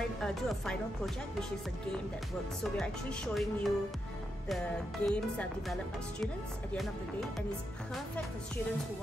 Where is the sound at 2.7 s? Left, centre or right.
Centre.